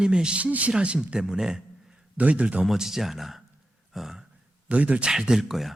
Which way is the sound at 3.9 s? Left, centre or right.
Centre.